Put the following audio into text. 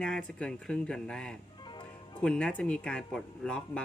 น่าจะเกินครึ่งเดือนแรก คุณน่าจะมีการปลดล็อกบาง